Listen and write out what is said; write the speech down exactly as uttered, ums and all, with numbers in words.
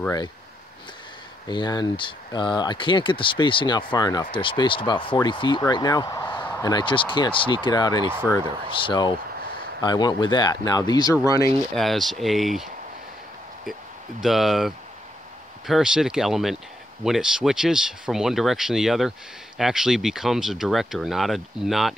Array. And uh, I can't get the spacing out far enough. They're spaced about forty feet right now, and I just can't sneak it out any further. So I went with that. Now these are running as a, the parasitic element, when it switches from one direction to the other, actually becomes a director, not a not.